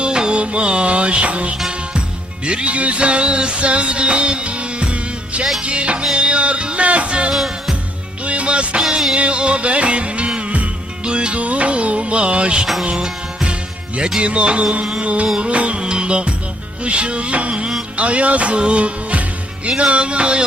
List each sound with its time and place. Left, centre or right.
0.0 s music: right
2.7 s music: right
11.0 s music: right
11.3 s music: right